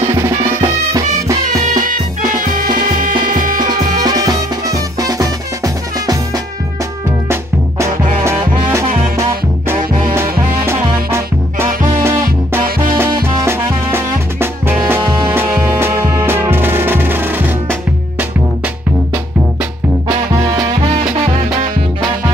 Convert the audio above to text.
(no speech)